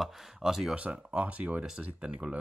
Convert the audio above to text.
asioidessa sitten niin.